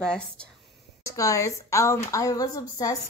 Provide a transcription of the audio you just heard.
Best. Guys, I was obsessed.